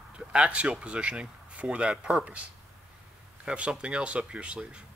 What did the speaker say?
to axial positioning for that purpose. Have something else up your sleeve.